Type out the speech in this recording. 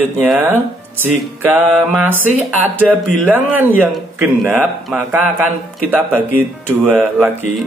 Selanjutnya, jika masih ada bilangan yang genap, maka akan kita bagi dua lagi.